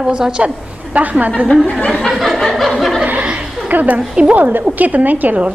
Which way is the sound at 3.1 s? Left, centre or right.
Right.